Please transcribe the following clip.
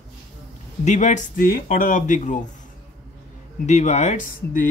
Divides the order of the group, divides the